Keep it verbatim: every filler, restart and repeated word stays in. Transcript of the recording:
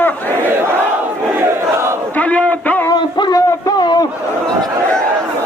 চালিয়ে দাও, পুড়িয়ে দাও।